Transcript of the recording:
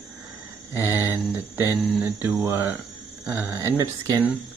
And then do a nmap scan.